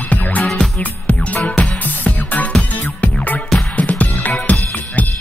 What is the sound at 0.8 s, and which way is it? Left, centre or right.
Music, left.